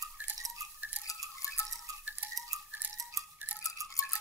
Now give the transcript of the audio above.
(no speech)